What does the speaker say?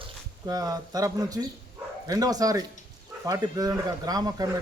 తరపు నుంచి రెండవసారి పార్టీ ప్రెసిడెంట్గా గ్రామ కమిటీ.